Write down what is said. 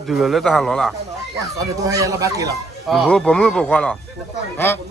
တုၤလီၤလၢတၢ်ဟးလီၤလၢ်, နဖိပိာ်မုၣ်ပိာ်ခွါလီၤ.